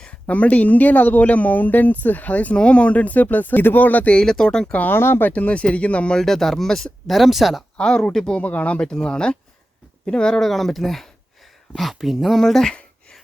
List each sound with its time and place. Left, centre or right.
0.0 s speech: left
4.2 s speech: centre
4.9 s speech: left
5.3 s speech: left
6.1 s speech: centre
7.1 s speech: centre
7.8 s speech: centre
8.4 s speech: left
8.8 s speech: centre
10.4 s speech: centre